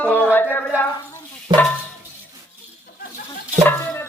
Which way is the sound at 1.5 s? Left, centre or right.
Right.